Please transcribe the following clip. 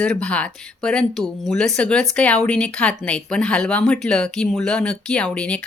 भात. परंतु मुलं सगळंच काही आवडीने खात नाहीत, पण हलवा म्हटलं की मुलं नक्की आवडीने.